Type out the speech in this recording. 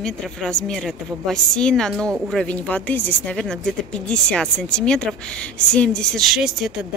Метров размер этого бассейна, но уровень воды здесь, наверное, где-то 50 сантиметров, 76 это.